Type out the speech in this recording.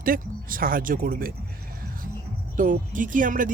সাহায্য করবে। তো কী কী আমরা।